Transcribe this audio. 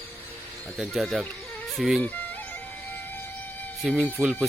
आणि त्यांच्या त्या स्विमिंग पूल.